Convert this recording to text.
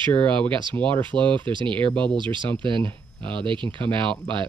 Sure, we got some water flow. If there's any air bubbles or something, they can come out by